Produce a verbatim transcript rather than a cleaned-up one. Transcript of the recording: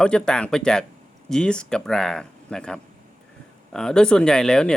เขาจะต่างไปจากยีสต์กับรานะครับ โดยส่วนใหญ่แล้วเนี่ย